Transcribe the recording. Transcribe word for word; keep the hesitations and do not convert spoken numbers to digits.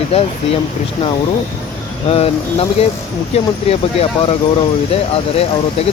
C M Krishna ಅವರು, ನಮಗೆ ಮುಖ್ಯಮಂತ್ರಿಯ ಬಗ್ಗೆ ಅಪಾರ ಗೌರವವಿದೆ, ಆದರೆ ಅವರು ತೆಗೆದು.